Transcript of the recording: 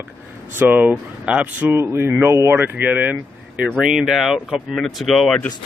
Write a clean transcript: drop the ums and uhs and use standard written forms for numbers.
So absolutely no water could get in. It rained out a couple minutes ago. I just